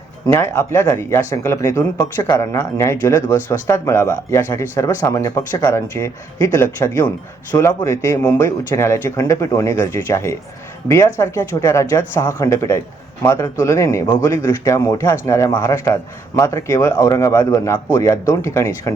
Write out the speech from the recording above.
न्याय आपल्या दारी या संकल्पनेतून पक्षकारांना न्याय जलद व स्वस्तात मिळावा यासाठी सर्वसामान्य पक्षकारांचे हित लक्षात घेऊन सोलापूर येथे मुंबई उच्च न्यायालयाचे खंडपीठ होणे गरजेचे आहे. बिहारसारख्या छोट्या राज्यात सहा खंडपीठ आहेत. मात्र तुलनेने भौगोलिकदृष्ट्या मोठ्या असणाऱ्या महाराष्ट्रात मात्र केवळ औरंगाबाद व नागपूर या दोन ठिकाणीच खंड.